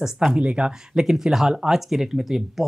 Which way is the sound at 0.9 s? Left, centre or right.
Centre.